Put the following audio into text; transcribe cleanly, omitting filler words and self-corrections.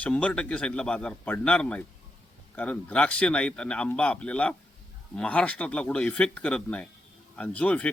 100% सांगितलं, बाजार पडणार नाहीत, कारण द्राक्षे नाहीत आणि आंबा आपल्याला महाराष्ट्रातला कुठं इफेक्ट करत नाही आणि जो इफेक्ट.